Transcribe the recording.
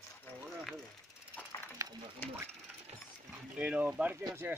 Pero Barque no sea.